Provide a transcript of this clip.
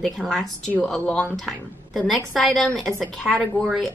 They can last you a long time. The next item is a category